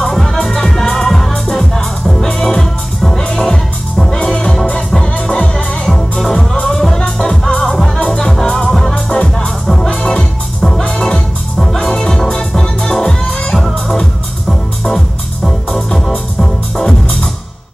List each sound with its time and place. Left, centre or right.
0.0 s music: centre
2.2 s music: centre
10.0 s music: centre